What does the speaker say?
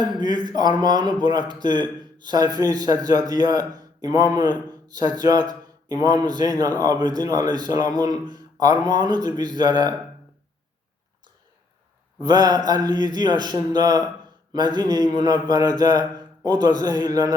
En büyük armağanı bıraktı Sayfa-i Seccadiye, İmam-ı Seccad, İmam-ı Zeynel Abidin Aleyhisselam'ın armağanıdır bizlere. Ve 57 yaşında Medine-i Münevvere'de o da zehirlenen.